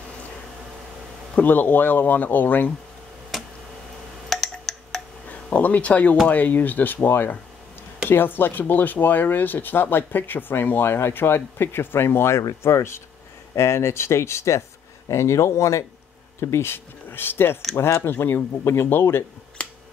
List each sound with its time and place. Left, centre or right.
1.3 s speech: left
3.3 s a sound: centre
5.3 s speech: left
17.7 s speech: left
18.0 s speech: left